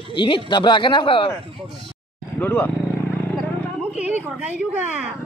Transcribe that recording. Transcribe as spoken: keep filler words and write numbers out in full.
Ini tabrakan apa? Dua-dua. Mungkin ini keluarganya juga.